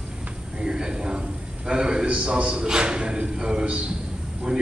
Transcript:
Bring your head down. By the way, this is also the recommended pose when